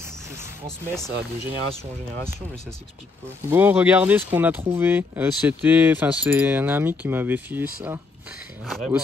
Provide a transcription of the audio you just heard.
Ça se transmet ça de génération en génération, mais ça s'explique pas. Bon, regardez ce qu'on a trouvé. C'était, enfin, c'est un ami qui m'avait filé ça. Au